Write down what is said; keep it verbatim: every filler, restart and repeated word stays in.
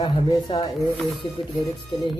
हमेशा AC fit के लिए।